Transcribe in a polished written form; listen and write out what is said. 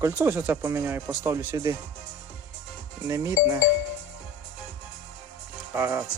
Кольцо ось оце поміняю, поставлю сюди не мідне, а це.